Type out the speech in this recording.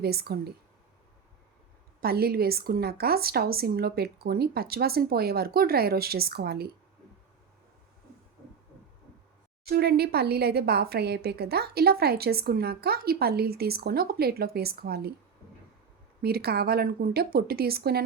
వేసుకోండి. పల్లీలు వేసుకున్నాక స్టవ్ సిమ్లో పెట్టుకొని పచ్చివాసన పోయే వరకు డ్రై రోస్ట్ చేసుకోవాలి. చూడండి, పల్లీలు అయితే బాగా ఫ్రై అయిపోయాయి కదా. ఇలా ఫ్రై చేసుకున్నాక ఈ పల్లీలు తీసుకొని ఒక ప్లేట్లోకి వేసుకోవాలి. మీరు కావాలనుకుంటే పొట్టు తీసుకుని.